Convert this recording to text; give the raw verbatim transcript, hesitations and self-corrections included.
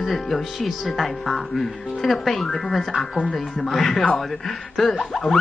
是有蓄势待发。嗯，这个背影的部分是阿公的意思吗？没有，这这我们。